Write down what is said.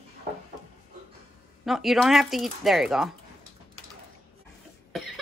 No, you don't have to eat. There you go.